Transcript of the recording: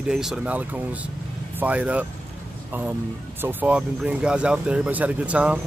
Day, so the Malicone's fired up. So far, I've been bringing guys out there. Everybody's had a good time.